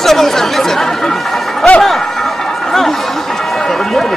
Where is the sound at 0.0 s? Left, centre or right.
Centre.